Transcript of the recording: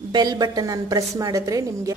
Bell button ಅನ್ನು press ಮಾಡಿದ್ರೆ ನಿಮಗೆ.